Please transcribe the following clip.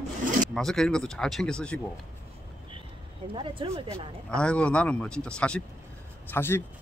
마스크 이런 것도 잘 챙겨 쓰시고. 옛날에 젊을 때는 안 했다. 아이고, 나는 뭐 진짜 40, 40.